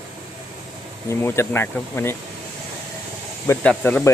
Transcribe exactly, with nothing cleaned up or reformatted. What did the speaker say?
มีหมูจัดหนักครับวันนี้ เบิดจัดจะระเบิด